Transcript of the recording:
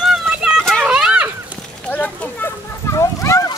मजा आ रहा है।